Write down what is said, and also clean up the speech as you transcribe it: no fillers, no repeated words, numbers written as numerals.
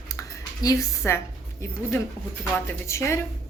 І все. І будемо готувати вечерю.